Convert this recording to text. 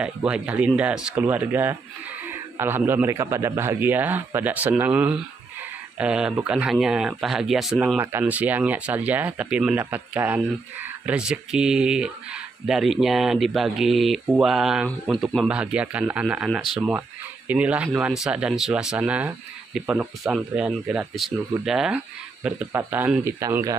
Ibu Hajah Linda sekeluarga. Alhamdulillah mereka pada bahagia, pada senang. Bukan hanya bahagia senang makan siangnya saja, tapi mendapatkan rezeki darinya, dibagi uang untuk membahagiakan anak-anak semua. Inilah nuansa dan suasana di Pondok Pesantren Gratis Nurul Huda, bertepatan di tanggal